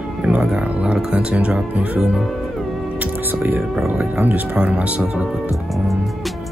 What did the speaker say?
You know, I got a lot of content dropping, you feel me? So yeah, bro, like, I'm just proud of myself, like, with the